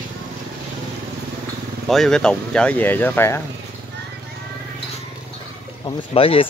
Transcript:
Bỏ vô cái tùng trở về cho khỏe. Không, bởi vì.